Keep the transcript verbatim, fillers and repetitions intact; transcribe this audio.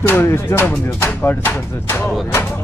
ಎಷ್ಟು ಜನ ಬಂದಿದ್ದಾರೆ ಸರ್ ಪಾರ್ಟಿಸಿಪೆಂಟ್ಸ್? ಎಷ್ಟು ಜನ?